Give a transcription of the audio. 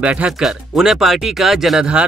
बैठक कर उन्हें पार्टी का जनाधार।